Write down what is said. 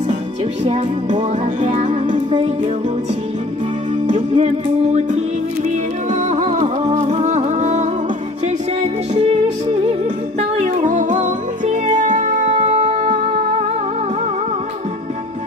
就像我俩的友情，永远不停留，生生世世到永久。